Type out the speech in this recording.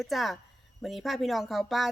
จ้าวันนี้พาพี่น้องเขาป่า